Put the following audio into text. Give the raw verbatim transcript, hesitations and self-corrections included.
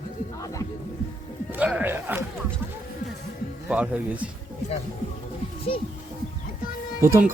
পার হয়ে গেছি। প্রথম।